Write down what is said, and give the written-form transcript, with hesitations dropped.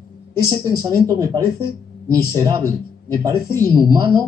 Ese pensamiento me parece miserable, me parece inhumano.